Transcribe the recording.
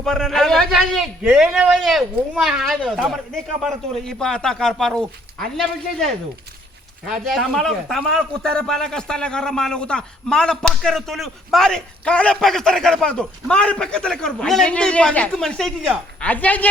പറഞ്ഞ. തമാൾ കുത്തര പല കസ്തല കറ മാല കുത്ത മാല പക്കര തൊലു മാറി കാല പക്കത്തല കറപ്പാത്തു മാറി പക്കത്തല കറപ്പു. നിങ്ങൾ എന്ത് എനിക്ക് മനസ്സിലായിട്ടില്ല.